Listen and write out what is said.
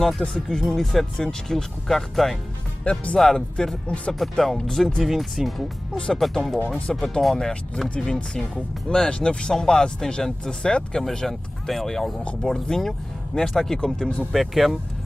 Nota-se aqui os 1700 kg que o carro tem. Apesar de ter um sapatão 225, um sapatão bom, um sapatão honesto, 225, mas na versão base tem jante 17, que é uma jante que tem ali algum rebordozinho. Nesta aqui, como temos o pé cam,